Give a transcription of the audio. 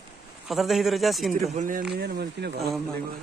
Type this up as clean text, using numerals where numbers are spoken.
खतरा देखिँदो रहेछ सिन त। बोल्ने मैले किन।